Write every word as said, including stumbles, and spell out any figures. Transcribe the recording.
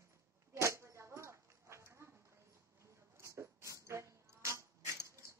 ବି ଅଳ୍ପ ଯାବ।